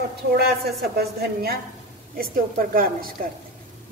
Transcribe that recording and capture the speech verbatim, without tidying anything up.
और थोड़ा सा सब्ज़ धनिया इसके ऊपर गार्निश कर दें।